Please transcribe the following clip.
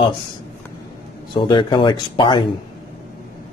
Us. So they're kind of like spying.